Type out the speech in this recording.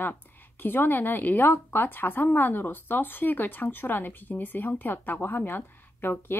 기존에는 인력과 자산만으로서 수익을 창출하는 비즈니스 형태였다고 하면 여기에